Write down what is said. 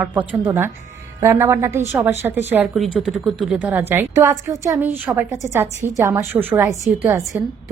পছন্দ না। রান্নাবান্নাটাই সবার সাথে শেয়ার করি যতটুকু তুলে ধরা যায়। তো আজকে হচ্ছে আমি সবার কাছে চাচ্ছি যে আমার শ্বশুর আইসিইউতে আছেন।